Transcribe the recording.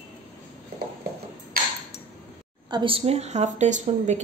अब इसमें half teaspoon baking